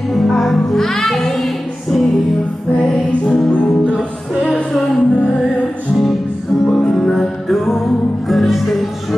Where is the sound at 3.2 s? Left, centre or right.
Left.